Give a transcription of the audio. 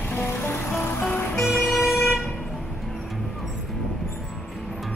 (no speech)